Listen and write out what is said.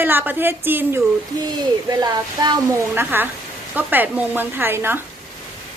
ลาประเทศจีนอยู่ที่เวลา 9 โมงนะคะ ก็ 8 โมงเมืองไทยเนาะ